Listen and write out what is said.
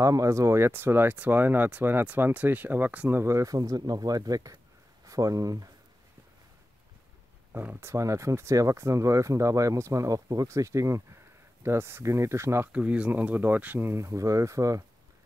Haben also jetzt vielleicht 200, 220 erwachsene Wölfe und sind noch weit weg von 250 erwachsenen Wölfen. Dabei muss man auch berücksichtigen, dass genetisch nachgewiesen unsere deutschen Wölfe